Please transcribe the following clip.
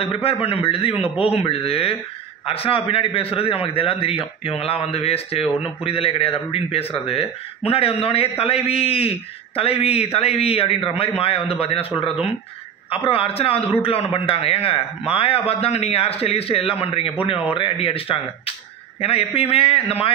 Prepare பண்ணும் பொழுது இவங்க போகும் பொழுது அர்ச்சனாவை பின்னாடி பேசுகிறது நமக்கு இதெல்லாம் தெரியும், இவங்கெல்லாம் வந்து வேஸ்ட்டு, ஒன்றும் புரிதலே கிடையாது அப்படி இப்படின்னு பேசுகிறது. முன்னாடி வந்தோடனே தலைவி தலைவி தலைவி அப்படின்ற மாதிரி மாயா வந்து பார்த்தீங்கன்னா சொல்கிறதும், அப்புறம் அர்ச்சனா வந்து ப்ரூட்டில் ஒன்று பண்ணிட்டாங்க. ஏங்க மாயா பார்த்தாங்க நீங்கள் ஹேர் ஸ்டைல் கீர் ஸ்டைல் எல்லாம் பண்ணுறீங்க, பூர்ணிமா ஒரே அடி அடிச்சிட்டாங்க. ஏன்னா எப்பயுமே இந்த மாயா.